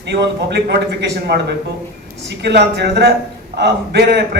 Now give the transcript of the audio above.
ನೀವೊಂದು public notification ಮಾಡಬೇಕು. ಸಿಕ್ಕಿಲ್ಲ ಅಂತ ಹೇಳಿದ್ರೆ ಬೇರೆ.